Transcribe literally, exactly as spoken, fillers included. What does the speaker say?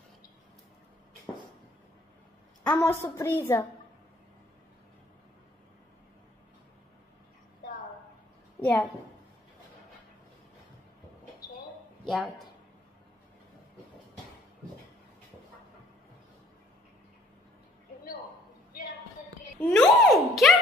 Am o surpriză. Da. Ia. Ce? Ia uite. Nu, Nu, chiar.